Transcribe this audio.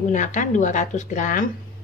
Gunakan 200 gram.